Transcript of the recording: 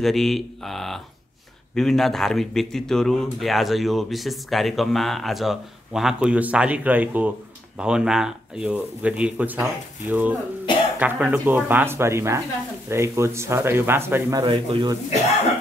गरी विभिन्न धार्मिक व्यक्तित्वहरूले आज यो विशेष कार्यक्रममा आज उहाँको यो शालिग रहेको भवनमा यो गरिएको छ। यो काठमाडौँको बाँसबारीमा रहेको छ र यो बाँसबारीमा रहेको यो।